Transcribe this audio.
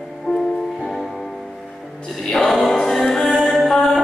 To the ultimate.